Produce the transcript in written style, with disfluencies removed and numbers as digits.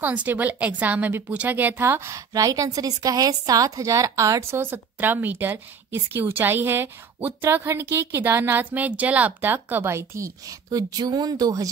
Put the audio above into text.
Constable exam में भी पूछा गया था। राइट आंसर इसका है 7817 मीटर इसकी ऊंचाई है। उत्तराखंड के केदारनाथ में जल आपदा कब आई थी? तो जून 2000।